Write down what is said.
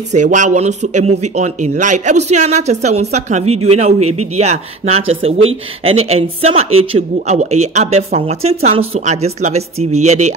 Sɛ waa wɔn nso move on in life. Abusua, na akyɛ sɛ wɔn nsa ka video na wohwɛ ebi deɛ a, na akyɛ sɛ wei ɛne nsɛm a ɛretwa gu awɔ ɛyɛ abɛɛfo ahoatentan no so a Gistlovers TV yɛde.